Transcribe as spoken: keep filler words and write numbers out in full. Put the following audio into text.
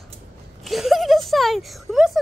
Look at the sign. We must.